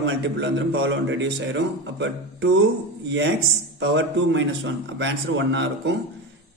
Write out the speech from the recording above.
Multiple வந்துடும், power one reduce ஆயிரும். அப்போ 2x power 2 minus 1, அப்போ ஆன்சர் ஒன்னாக இருக்கும்.